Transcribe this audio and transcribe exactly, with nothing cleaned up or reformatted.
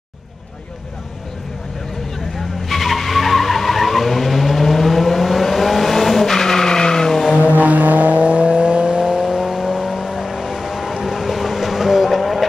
(no speech)